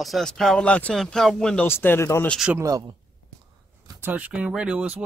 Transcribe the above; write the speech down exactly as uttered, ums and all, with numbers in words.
Also has power locks and power windows standard on this trim level. Touchscreen radio as well.